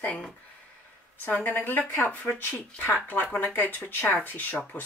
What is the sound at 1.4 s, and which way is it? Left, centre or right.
Speech, left.